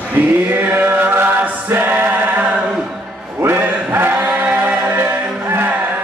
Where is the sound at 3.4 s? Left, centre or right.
Right.